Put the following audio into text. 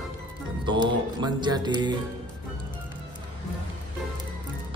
Bentuk menjadi.